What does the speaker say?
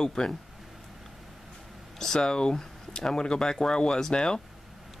Open. So I'm going to go back where I was now.